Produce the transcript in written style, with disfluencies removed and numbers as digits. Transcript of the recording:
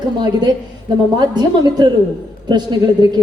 ಆಗಿದೆ. ನಮ್ಮ ಮಾಧ್ಯಮ ಮಿತ್ರರು ಪ್ರಶ್ನೆಗಳಿದ್ರೆ.